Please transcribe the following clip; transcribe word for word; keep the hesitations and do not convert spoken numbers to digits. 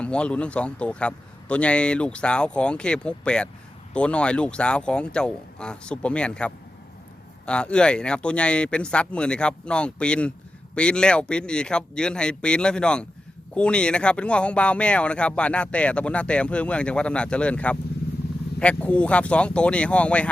หัวหลุนทั้งสองตัวครับ ตัวใหญ่ลูกสาวของเคหกแปดตัวน้อยลูกสาวของเจ้าอ่าซุปเปอร์แมนครับ อ่าเอื้อยนะครับ ตัวใหญ่เป็นสัตว์มือนี่ครับน้องปีนปีนแล้วปีนอีกครับ ยืนให้ปีนเลยพี่น้อง คู่นี้นะครับเป็นง้อของบาวแมวนะครับบ้านหน้าแต่ตำบลหน้าแต่อำเภอเมืองจังหวัดอำนาจเจริญครับ แพ็คคู่ครับสองตัวนี่ห้องไว้